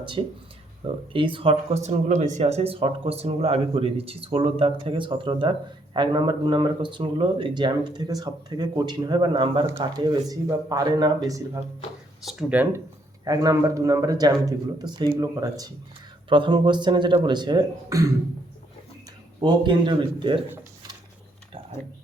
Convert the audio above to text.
তো এই শর্ট কোশ্চেনগুলো বেশি আসে, শর্ট কোশ্চেনগুলো আগে করিয়ে দিচ্ছি। 16 দাগ থেকে 17 দাগ, 1 নম্বর 2 নম্বর কোশ্চেনগুলো এই জ্যামিতি থেকে সব থেকে কঠিন হয় বা নাম্বার কাটে বেশি বা পারে না বেশিরভাগ স্টুডেন্ট। 1 নাম্বার 2 নম্বরের জ্যামিতিগুলো, তো সেইগুলো করাচ্ছি। প্রথম কোশ্চেনে যেটা বলেছে, ও কেন্দ্রীয় বৃত্তের।